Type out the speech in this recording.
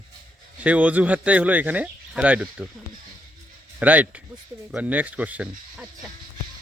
সেই অজুহাতটাই হলো এখানে রাইট উত্তর। রাইট। বুঝতে পেরেছি। এবার নেক্সট কোশ্চেন। আচ্ছা।